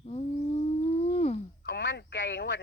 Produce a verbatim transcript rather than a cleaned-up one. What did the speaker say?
อืม เขามั่นใจงวด